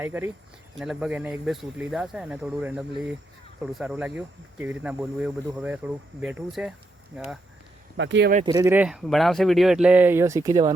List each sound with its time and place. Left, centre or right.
0.0 s speech: centre
7.9 s speech: right
8.4 s speech: centre